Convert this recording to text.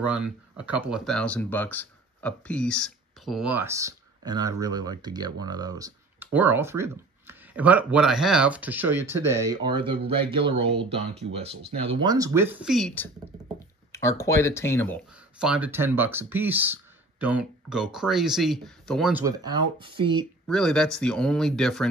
Run a couple of thousand bucks a piece plus, and I'd really like to get one of those, or all three of them. But what I have to show you today are the regular old donkey whistles. Now, the ones with feet are quite attainable. $5 to $10 a piece. Don't go crazy. The ones without feet, really, that's the only difference.